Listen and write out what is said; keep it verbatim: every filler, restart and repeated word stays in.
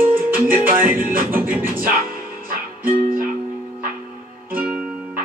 And if I ain't enough, go get the chop.